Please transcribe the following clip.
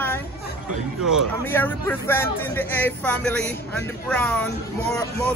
How you doing? I'm here representing the A family and the Brown,